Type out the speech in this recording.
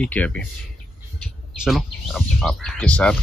ठीक है, अभी चलो अब आपके साथ।